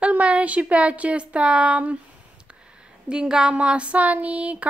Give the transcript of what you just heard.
Îl mai am și pe acesta din gama Sunny.